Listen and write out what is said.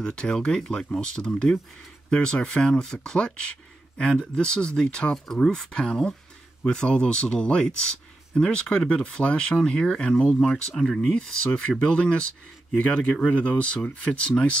The tailgate, like most of them do. There's our fan with the clutch, and this is the top roof panel with all those little lights. And there's quite a bit of flash on here and mold marks underneath, so if you're building this, you got to get rid of those so it fits nicely.